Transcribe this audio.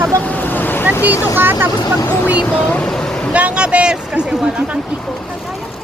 Habang nandito ka, tapos pag uwi mo, ngangabels kasi wala kang ipon. Kagaya.